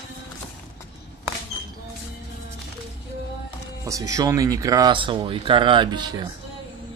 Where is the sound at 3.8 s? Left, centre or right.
Centre.